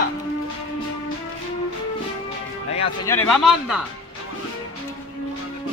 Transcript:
Venga, señores, vamos a andar.